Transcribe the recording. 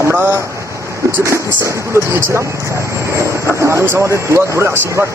আমরা যে প্রতিশ্রুতিগুলো দিয়েছিলাম, মানুষ আমাদের দুয়াত ভরে আশীর্বাদ।